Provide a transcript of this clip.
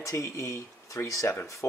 NTE 374.